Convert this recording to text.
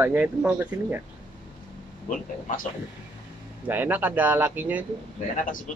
Mbaknya itu mau ke sini nggak? Boleh masuk. Nggak enak ada lakinya itu. Nggak enak kan sebut.